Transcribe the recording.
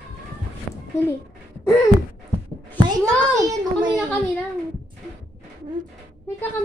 Dali. Maliit lang kasi yan, oh, Kami lang, kami lang. Teka.